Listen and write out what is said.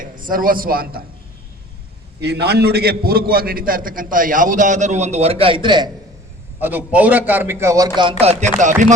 ಸರ್ವಸ್ವ ಅಂತ. ಈ ನಾಣ್ಣುಡಿಗೆ ಪೂರಕವಾಗಿ ನಡೀತಾ ಇರ್ತಕ್ಕಂಥ ಯಾವುದಾದರೂ ಒಂದು ವರ್ಗ ಇದ್ರೆ ಅದು ಪೌರ ಕಾರ್ಮಿಕ ವರ್ಗ ಅಂತ ಅತ್ಯಂತ ಅಭಿಮಾನ.